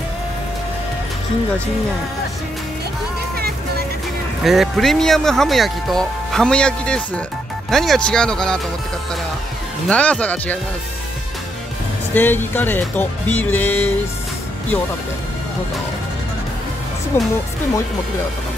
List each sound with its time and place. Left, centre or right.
3.3 s music: right
4.5 s speech: centre
9.8 s speech: centre
12.1 s speech: centre
17.1 s speech: centre